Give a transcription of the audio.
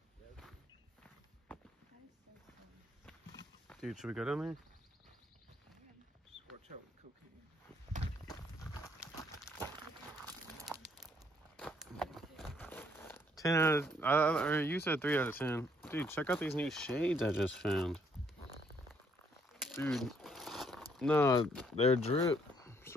That is so cool. Dude, should we go down there? Just watch out with cocaine. 10 out of, or you said 3 out of 10. Dude, check out these new shades I just found. Dude, no, they're drip.